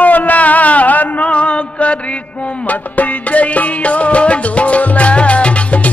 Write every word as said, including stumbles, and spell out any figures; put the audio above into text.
नौकरी को मत जइयो ढोला।